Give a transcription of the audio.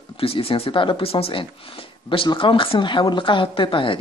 plus i sinus thêta à la puissance n. باش نلقاهم خصني نحاول نلقى هاد ال thêta هادي.